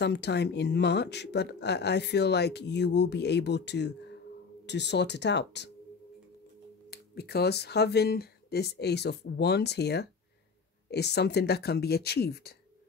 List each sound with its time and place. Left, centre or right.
0.0 s speech: left
6.9 s speech: left